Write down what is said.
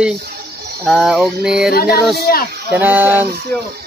Og ni Rineros kanang.